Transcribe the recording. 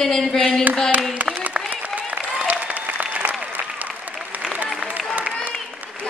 And Brandon Buddy. They were great, weren't they? You guys were so great.